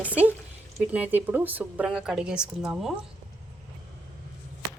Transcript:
వీటిని అయితే ఇప్పుడు శుభ్రంగా కడిగేసుకుందాము.